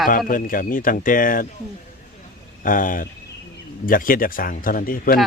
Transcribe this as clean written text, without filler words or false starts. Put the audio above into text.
พระเพิ่นก็มีตั้งแต่อยากเฮ็ดอยากสร้างเท่านั้นที่เพิ่น